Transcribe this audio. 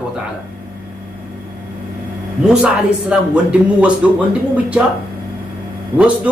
ወተዓላ። ሙሳ ዓለይሂ ሰላም ወንድሙ ወስዶ፣ ወንድሙ ብቻ ወስዶ።